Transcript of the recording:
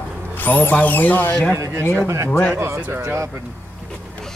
Followed by Wade, Jeff, and Brett. Jump and.